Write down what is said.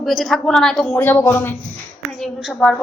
বেঁচে থাকবো না, নয়তো মরে যাবো গরমে। এই যেগুলো সব বার।